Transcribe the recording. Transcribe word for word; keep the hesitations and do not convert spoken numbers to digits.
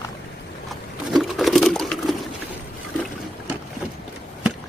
(no speech)